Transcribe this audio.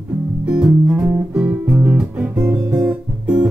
(no speech)